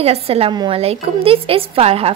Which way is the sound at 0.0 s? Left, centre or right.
Right.